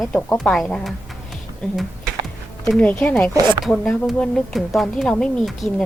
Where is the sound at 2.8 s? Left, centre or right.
Centre.